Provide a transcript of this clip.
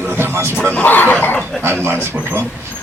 ಇವ್ರ ಹತ್ರ ಮಾಡಿಸ್ಬಿಡೋಣ, ಹಾಗೆ ಮಾಡಿಸ್ಬಿಟ್ರು.